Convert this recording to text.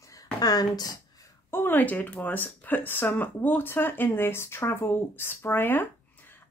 And all I did was put some water in this travel sprayer